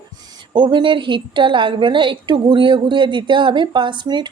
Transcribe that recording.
ওভেনের হিটটা লাগবে না, একটু ঘুরিয়ে ঘুরিয়ে দিতে হবে। 5 মিনিট।